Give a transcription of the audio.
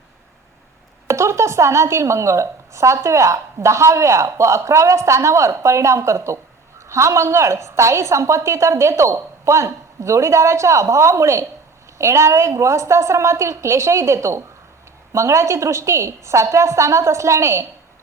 चतुर्थ स्थानातील मंगळ सातव्या, 10व्या व 11व्या स्थानावर परिणाम करतो. हा मंगळ स्थायी संपत्ती तर देतो, पण जोडीदाराच्या अभावामुळे येणारे गृहस्थाश्रमातील क्लेशही देतो. मंगळाची दृष्टी सातव्या स्थानात असल्याने.